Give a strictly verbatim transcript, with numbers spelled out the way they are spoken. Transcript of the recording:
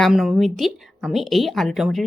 রামনবমীর দিন আমি এই আলু টমেটোর।